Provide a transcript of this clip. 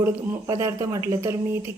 पदार्थ म्हटलं तर मी इथे.